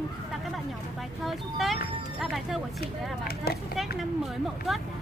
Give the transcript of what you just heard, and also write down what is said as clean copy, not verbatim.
Tặng các bạn nhỏ một bài thơ chúc Tết. Là bài thơ của chị là bài thơ chúc Tết năm mới Mậu Tuất.